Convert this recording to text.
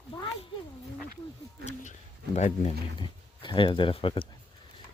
Bike নেই, খাইয়া দেওয়ার পরে।